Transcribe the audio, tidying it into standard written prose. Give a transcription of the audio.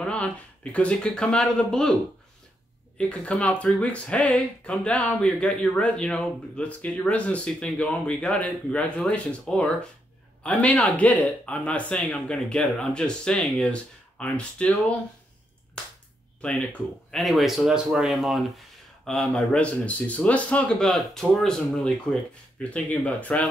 On, because it could come out of the blue. It could come out 3 weeks. Hey, come down. We got your, let's get your residency thing going. We got it. Congratulations. Or I may not get it. I'm not saying I'm going to get it. I'm just saying is I'm still playing it cool. Anyway, so that's where I am on my residency. So let's talk about tourism really quick. If you're thinking about traveling.